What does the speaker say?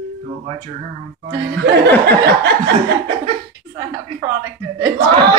Don't light your hair on fire. I have product in it.